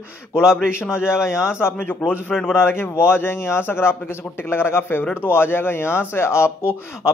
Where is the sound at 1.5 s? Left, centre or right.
Left.